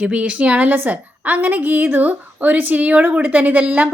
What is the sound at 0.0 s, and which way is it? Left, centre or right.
A woman's voice, right.